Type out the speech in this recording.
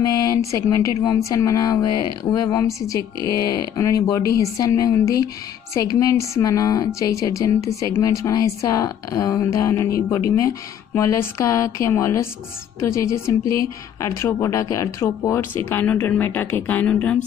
में آهن، سيگمينٽيڊ ورمس آهن، معنيٰ اهي ورمس جيڪي انهن جي باڊي حصن ۾ هوندي. سيگمينٽس معنيٰ چئي ڇڏجن ته سيگمينٽس معنيٰ حصا هوندا انهن جي باڊي ۾. مولسڪا کي مولسڪس ٿو چئجي سمپلي، ارٿروپوڊا کي ارٿروپوڊس، اڪائنوڊرميٽا کي اڪائنوڊرمس.